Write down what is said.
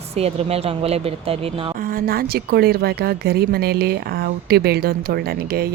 ಅದ್ರ ಮೇಲೆ ರಂಗೋಲಿ ಬಿಡ್ತಾಯಿದ್ವಿ ನಾವು. ನಾನು ಚಿಕ್ಕವಳಿರುವಾಗ ಗರಿ ಮನೆಯಲ್ಲಿ ಹುಟ್ಟಿ ಬೆಳೆದಂಥವಳು ನನಗೆ.